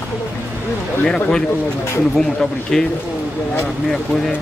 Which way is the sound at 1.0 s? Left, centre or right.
Centre.